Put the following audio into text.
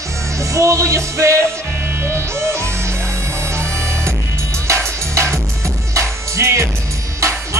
Hoe voel je sfeer? Yeah.